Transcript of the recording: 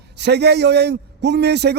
세계 여행 국민 세금.